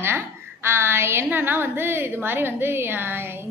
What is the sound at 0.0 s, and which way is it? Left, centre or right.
A woman's voice, right.